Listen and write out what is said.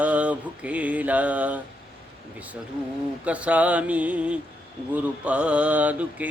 भुकेला, विसरू कसा मी गुरुपादुकेला.